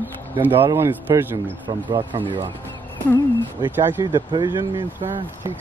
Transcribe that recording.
Then the other one is Persian mint, brought from Iran. Which actually the Persian mint plant, 6